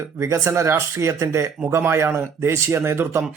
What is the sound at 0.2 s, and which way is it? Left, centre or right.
A man's voice, right.